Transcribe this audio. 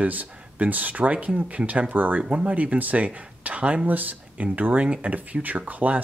Has been striking, contemporary, one might even say timeless, enduring, and a future classic.